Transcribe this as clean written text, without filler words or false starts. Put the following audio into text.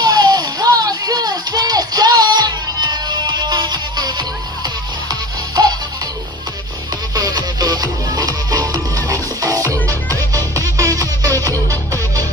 1, 2, 3, let's go!